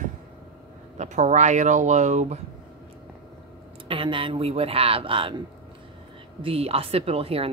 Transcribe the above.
The parietal lobe. And then we would have the occipital here in